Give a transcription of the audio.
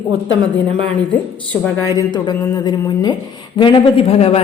ഉത്തമ ദിനമാണിത്. ശുഭകാര്യം തുടങ്ങുന്നതിന് മുന്നേ ഗണപതി ഭഗവാൻ.